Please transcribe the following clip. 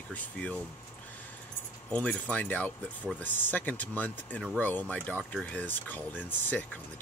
Bakersfield, only to find out that for the second month in a row, my doctor has called in sick on the